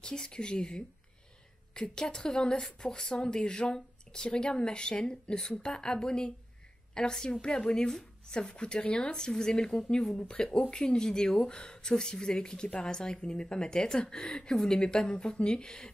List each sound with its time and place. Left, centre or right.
0.0 s a woman's voice: centre